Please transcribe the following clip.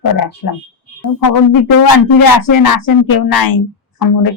পরে আসলাম। খবর দিত আন্টিরে আসেন আসেন, কেউ নাই, আম্মুরে।